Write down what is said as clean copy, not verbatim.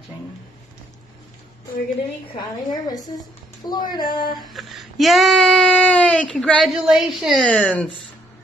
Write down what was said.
We're going to be crowning her Mrs. Florida. Yay! Congratulations!